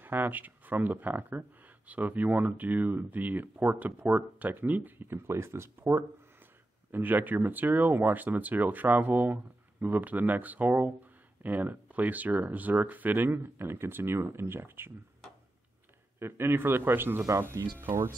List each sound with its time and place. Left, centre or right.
0.0 s speech: right
16.2 s speech: right